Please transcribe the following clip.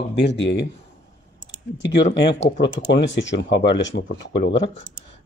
1 diyeyim. Gidiyorum ENCO protokolünü seçiyorum haberleşme protokolü olarak.